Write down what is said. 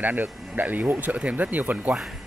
Đang được đại lý hỗ trợ thêm rất nhiều phần quà.